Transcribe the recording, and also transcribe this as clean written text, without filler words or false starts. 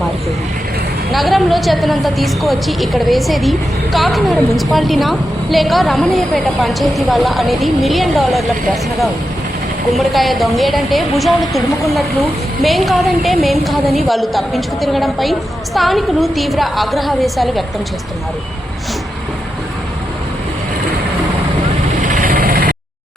మారిపోయింది. నగరంలో చెత్తనంతా తీసుకువచ్చి ఇక్కడ వేసేది కాకినాడ మున్సిపాలిటీనా లేక రమణయ్యపేట పంచాయతీ వాళ్ళ అనేది మిలియన్ డాలర్ల ప్రశ్నగా ఉంది. గుమ్మడికాయ దొంగేడంటే భుజాలు తుడుముకున్నట్లు మేం కాదంటే మేం కాదని వాళ్ళు తప్పించుకు తిరగడంపై స్థానికులు తీవ్ర ఆగ్రహావేశాలు వ్యక్తం చేస్తున్నారు.